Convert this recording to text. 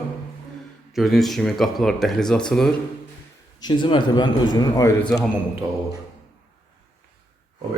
Gördüyünüz kimi qapılar dəhlizə açılır. İkinci mərtəbənin özünün ayrıca hamam otağı var.